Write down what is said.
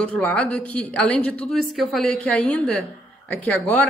Outro lado, que além de tudo isso que eu falei aqui ainda, aqui agora,